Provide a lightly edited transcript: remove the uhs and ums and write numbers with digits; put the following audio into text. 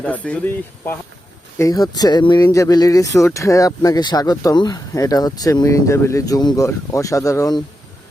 যদি এই হচ্ছে মিরিঞ্জা ভ্যালি রিসোর্ট, আপনাকে স্বাগতম। এটা হচ্ছে মিরিঞ্জা ভ্যালি জুমঘর, অসাধারণ।